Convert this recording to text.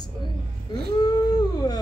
Ooh.